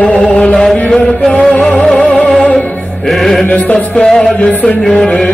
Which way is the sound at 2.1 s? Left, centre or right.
Centre.